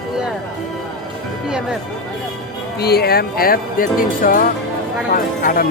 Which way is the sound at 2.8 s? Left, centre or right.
Left.